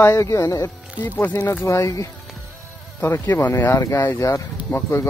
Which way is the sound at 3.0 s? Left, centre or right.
Left.